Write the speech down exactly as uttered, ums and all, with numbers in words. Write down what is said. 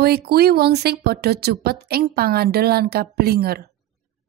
Kowe kuwi wong sing padha cupet ing pangandel lan kablinger.